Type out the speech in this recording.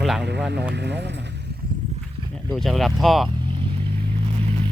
หลังหรือว่าโนนตรงโน้นนะ เนี่ยดูจากระดับท่อ